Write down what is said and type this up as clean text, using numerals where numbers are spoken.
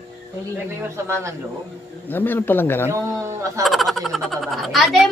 Pero yung sama ng loob. Na meron palang ganon. Yung asawa kasi ng babae. Ate,